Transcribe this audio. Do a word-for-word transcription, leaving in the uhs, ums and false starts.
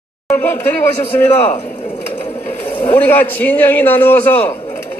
꼭 드리고 싶습니다. 우리가 진영이 나누어서.